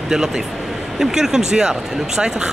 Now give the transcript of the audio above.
لطيف. يمكنكم زيارة ال website.